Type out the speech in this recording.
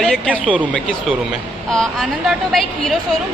ये किस शोरूम है, किस शोरूम है? Anand auto bike Hero showroom.